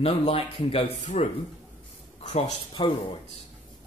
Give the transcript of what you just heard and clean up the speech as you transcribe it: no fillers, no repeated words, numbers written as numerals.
No light can go through crossed polaroids.